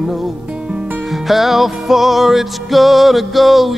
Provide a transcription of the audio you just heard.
Know how far it's gonna go.